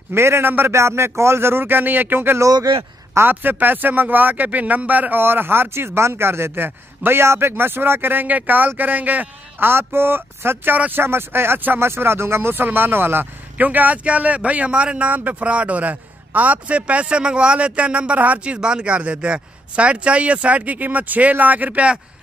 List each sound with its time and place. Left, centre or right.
0.1 s a man's voice: right
2.3 s speech: right
3.2 s speech: right
5.2 s speech: right
13.6 s speech: right